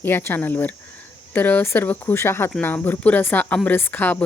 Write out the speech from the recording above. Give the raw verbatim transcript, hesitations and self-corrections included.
या चॅनलवर. तर सर्व खुश आहात ना? भरपूर असा आमरस खा.